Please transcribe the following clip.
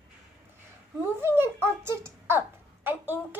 Moving an object up and